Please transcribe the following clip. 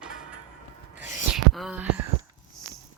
아.